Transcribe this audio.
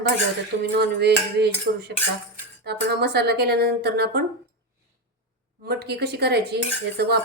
भाज्या होत्या, तुम्ही non veg veg करू शकता. तर आपण हा मसाला केल्यानंतर ना आपण मटकी कशी करायची याचं वाप.